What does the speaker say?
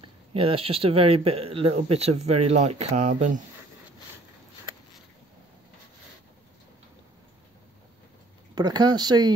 Yeah, that's just a very little bit of very light carbon. But I can't see